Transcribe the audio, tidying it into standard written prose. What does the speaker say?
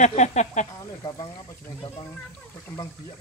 Anu gampang apa jenenge, gampang berkembang biak.